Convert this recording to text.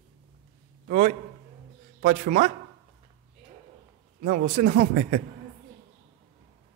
Oi. Pode filmar? Não, você não.